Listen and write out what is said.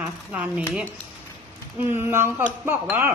ร้านนี้ น้องเขาบอกว่า